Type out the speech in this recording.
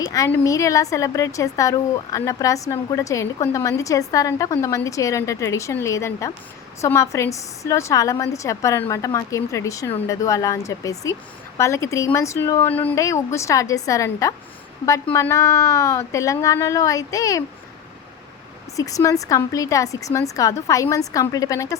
And మీరు ఎలా celebrate చేస్తారు అన్నప్రాసనం కూడా చేయండి. కొంతమంది చేస్తారంట, కొంతమంది చేయరంట, ట్రెడిషన్ లేదంట. సో మా ఫ్రెండ్స్లో చాలామంది చెప్పారనమాట, మాకేం ట్రెడిషన్ ఉండదు అలా అని చెప్పేసి. వాళ్ళకి 3 మంత్స్లో నుండే ఉగ్గు స్టార్ట్ చేస్తారంట. బట్ మన తెలంగాణలో అయితే 6 మంత్స్ కంప్లీట్, 6 months కాదు, 5 మంత్స్ కంప్లీట్ అయిపోయినాక.